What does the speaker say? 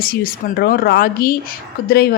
Use பண்ணுறோம். ராகி, குதிரை.